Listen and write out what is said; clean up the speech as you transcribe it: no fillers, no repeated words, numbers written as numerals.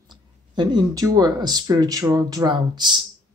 and endure spiritual droughts.